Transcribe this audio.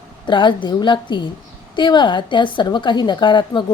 त्रास देऊ लागतील, तेव्हा त्या सर्व काही नकारात्मक.